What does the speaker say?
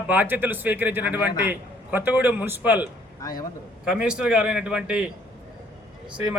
బాధ్యతలు స్వీకరించినటువంటి Kothagudem municipal commissioner గారైనటువంటి శ్రీమతి.